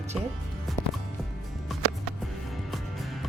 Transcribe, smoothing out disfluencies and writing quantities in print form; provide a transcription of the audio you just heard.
Check.